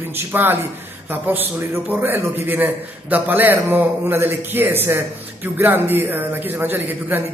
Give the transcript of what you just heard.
Principali, l'Apostolo Lino Porrello, che viene da Palermo, una delle chiese più grandi, la chiesa evangelica più grande.